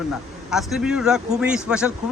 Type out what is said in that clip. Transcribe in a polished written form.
না। আজকের ভিডিওটা খুবই স্পেশাল, খুবই।